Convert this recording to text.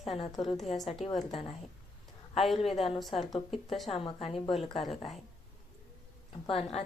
असल्यानं तो हृदयासाठी वरदान आहे. आयुर्वेदानुसार तो पित्तशामक आणि बलकारक आहे. पण.